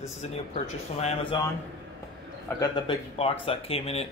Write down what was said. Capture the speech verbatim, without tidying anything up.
This is a new purchase from Amazon. I got the big box that came in it.